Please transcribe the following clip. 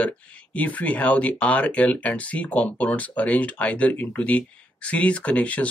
If we have the R, L and C components arranged either into the series connections